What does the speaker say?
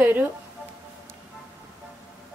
ഒരു.